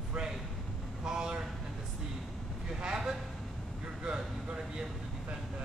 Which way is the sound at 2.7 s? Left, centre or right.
Centre.